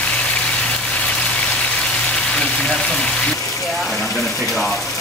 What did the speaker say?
You have some. Yeah. And I'm gonna take it off.